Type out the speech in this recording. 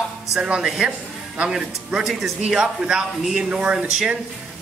Set it on the hip. I'm going to rotate this knee up without knee and nor in the chin.